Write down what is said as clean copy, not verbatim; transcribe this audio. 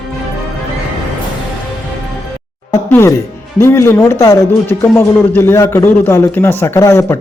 ಆತ್ಮೀಯರೇ, ನೀವಿಲ್ಲಿ ನೋಡ್ತಾ ಇರೋದು ಚಿಕ್ಕಮಗಳೂರು ಜಿಲ್ಲೆಯ ಕಡೂರು ತಾಲೂಕಿನ ಸಖರಾಯಪಟ್ಟಣ.